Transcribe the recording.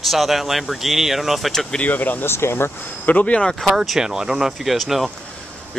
Saw that Lamborghini. I don't know if I took video of it on this camera, but it'll be on our car channel. I don't know if you guys know.